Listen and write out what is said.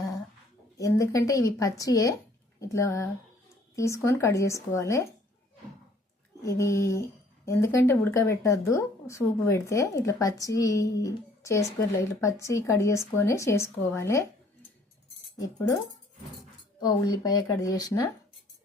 ఎందుకంటే ఇవి పచ్చియే, ఇట్లా తీసుకొని కట్ చేసుకోవాలి. ఇది ఎందుకంటే ఉడకబెట్టద్దు, సూపు పెడితే ఇట్లా పచ్చి చేసుకొని ఇట్లా పచ్చి కట్ చేసుకొని చేసుకోవాలి. ఇప్పుడు ఓ ఉల్లిపాయ కట్ చేసిన.